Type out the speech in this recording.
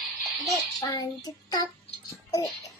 Dek panjat.